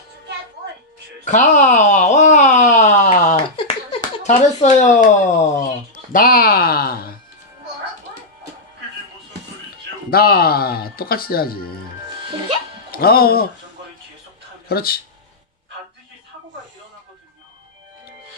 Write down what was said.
가. 와. 잘했어요. 나. 나. 똑같이 해야지. 이렇게? 어. 그렇지. 반드시 사고가 일어나거든요.